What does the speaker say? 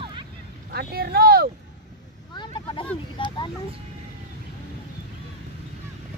Hadir no. Mantap padahal di kita tanah.